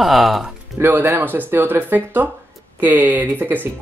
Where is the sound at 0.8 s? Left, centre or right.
Right.